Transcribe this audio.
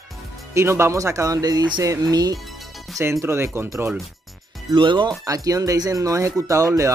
Y nos vamos acá donde dice mi centro de control. Luego aquí donde dice no ejecutado le